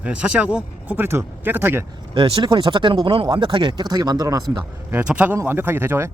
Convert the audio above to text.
샤시하고 콘크리트 깨끗하게, 실리콘이 접착되는 부분은 완벽하게 깨끗하게 만들어 놨습니다. 접착은 완벽하게 되죠.